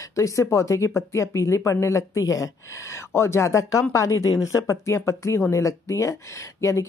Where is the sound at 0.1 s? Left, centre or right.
Left.